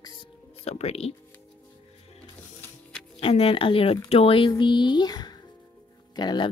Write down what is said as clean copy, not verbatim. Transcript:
So pretty. And then a little doily. Gotta love